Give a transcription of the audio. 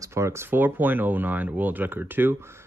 Parks 4.09, world record 2.